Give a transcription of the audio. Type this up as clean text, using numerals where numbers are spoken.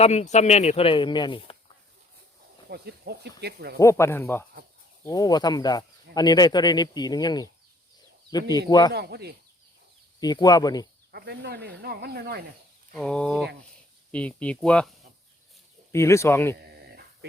ซ้ำแม่นี่เท่าใดแม่นี่ ก็16 17พุ่นล่ะครับ โอ้ปานนั้นบ่โอ้บ่ธรรมดา อันนี้ได้เท่าใดในปีหนึงยังนี่ หรือปีกว่า น้องพอดี ปีกว่าบ่นี่ ครับเป็นน้อยนี่น้องมันน้อยๆเนี่ย โอ้ สีแดง ปีกว่า ปีหรือสองนี่ ป